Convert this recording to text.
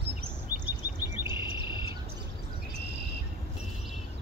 (no speech)